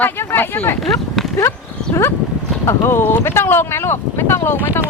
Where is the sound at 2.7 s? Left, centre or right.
Left.